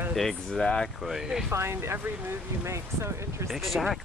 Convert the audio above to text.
Exactly. They find every move you make so interesting. Exactly.